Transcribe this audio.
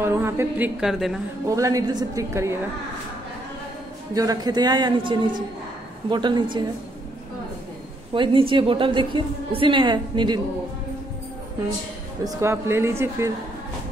और वहाँ पे प्रिक कर देना है। वो वाला नीडल से प्रिक करिएगा जो रखे थे यहाँ या नीचे, नीचे बोतल नीचे है, वही नीचे बोतल देखिए उसी में है नीडल। तो इसको आप ले लीजिए फिर।